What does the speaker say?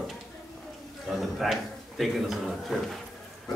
The pack taking us on a trip.